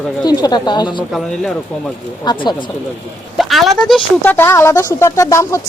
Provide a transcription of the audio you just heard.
300 টাকা। অন্যান্য কালার নিলে আরো কম আসবে, অর্ধেক দাম চলে আসবে। তো আলাদা যে সুতাটা, আলাদা সুতাটার দাম হচ্ছে।